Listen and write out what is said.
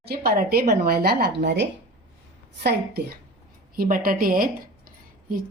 पराठे बनवायला लागणारे साहित्य, ही बटाटे आहेत, ही.